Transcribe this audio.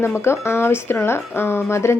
നമുക്ക് ആവശ്യത്തിനുള്ള മധുരം.